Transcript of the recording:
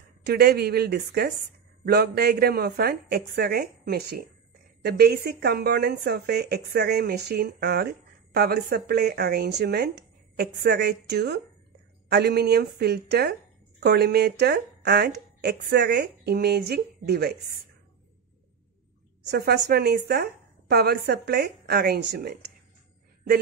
Today we will discuss block diagram of an X-ray machine. The basic components of a X-ray machine are power supply arrangement, X-ray tube, aluminium filter, collimator and X-ray imaging device. So first one is the power supply arrangement. The